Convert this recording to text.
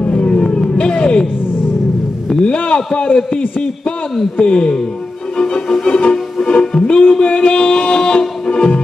Es la participante número.